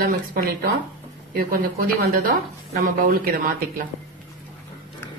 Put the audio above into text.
Mix பண்ணிட்டோம். இது கொஞ்சம் கொதி வந்ததும் நம்ம பவுலுக்கு இதை மாத்திக்கலாம்.